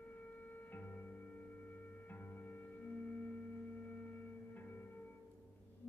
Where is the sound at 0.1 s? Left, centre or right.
Left.